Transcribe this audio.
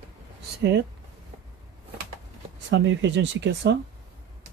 셋, 3회 회전시켜서.